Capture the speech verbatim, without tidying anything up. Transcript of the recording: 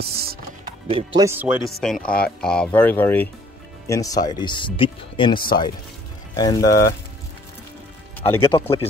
The place where this thing are, are very, very inside. It's deep inside, and uh, alligator clip is.